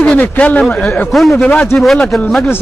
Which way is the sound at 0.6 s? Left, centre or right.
Centre.